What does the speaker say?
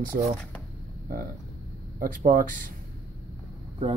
So Xbox.